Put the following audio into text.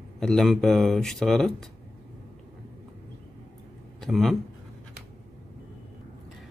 اللمبة اشتغلت، تمام.